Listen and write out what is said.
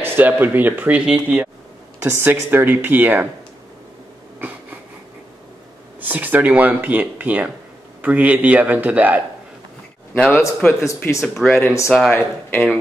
Next step would be to preheat the to 6:30 p.m. 6:31 p.m. Preheat the oven to that. Now let's put this piece of bread inside and